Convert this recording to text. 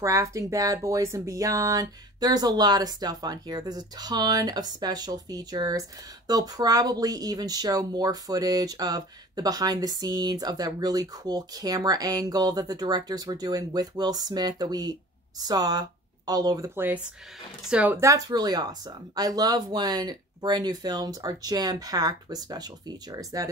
Crafting Bad Boys and Beyond. There's a lot of stuff on here. There's a ton of special features. They'll probably even show more footage of the behind the scenes of that really cool camera angle that the directors were doing with Will Smith that we saw all over the place. So that's really awesome. I love when brand new films are jam-packed with special features. That